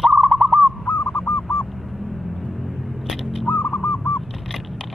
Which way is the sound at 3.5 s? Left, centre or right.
Left.